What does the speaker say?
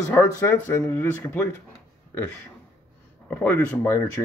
Is HardSense, and it is complete-ish. I'll probably do some minor changes.